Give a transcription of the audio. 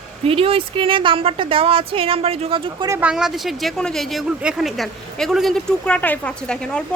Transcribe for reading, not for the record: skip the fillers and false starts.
Video স্ক্রিনে নাম্বারটা দেওয়া আছে, এই নাম্বারে যোগাযোগ করে বাংলাদেশের যে কোনো যেগুলো এখানে দেন, এগুলো কিন্তু টুকরা টাইপ আছে দেখেন, অল্প।